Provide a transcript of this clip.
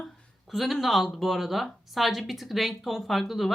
Kuzenim de aldı bu arada. Sadece bir tık renk ton farklılığı var.